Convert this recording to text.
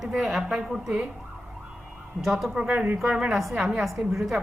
Apply করতে যত প্রকার রিকোয়ারমেন্ট আছে, আমি আজকের ভিডিওতে।